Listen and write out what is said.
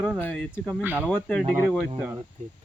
ಹೆಚ್ಚು ಕಮ್ಮಿ 42 ಡಿಗ್ರಿಗೆ ಹೋಯ್ತು ಅಣ್ಣ. ಇತ್ತು.